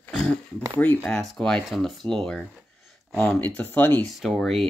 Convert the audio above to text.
Before you ask why it's on the floor, it's a funny story.